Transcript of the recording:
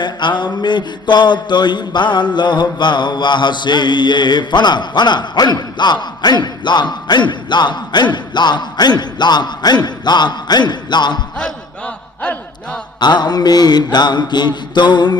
আমি কতই ভালোবাসি। ফানা ফানা আল্লাহ আল্লাহ আল্লাহ আল্লাহ আল্লাহ আল্লাহ। আমি ডাকি তুমি।